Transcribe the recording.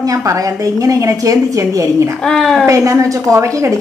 ഞാൻ പറയാം, ദേ ഇങ്ങനെ ഇങ്ങനെ ചേന്തി ചേന്തി അരിഞ്ഞിടാം. അപ്പൊ എന്നാന്ന് വെച്ചാൽ കോവയ്ക്ക.